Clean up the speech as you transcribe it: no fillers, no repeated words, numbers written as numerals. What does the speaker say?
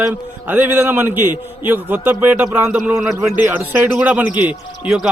అదే విధంగా మనకి ఈ యొక్క కొత్తపేట ప్రాంతంలో ఉన్నటువంటి అటు సైడ్ కూడా మనకి ఈ యొక్క